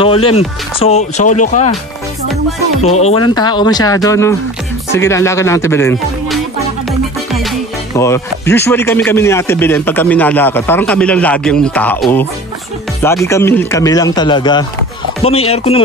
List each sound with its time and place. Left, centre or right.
0.0 s speech: centre
3.0 s speech: centre
7.9 s speech: centre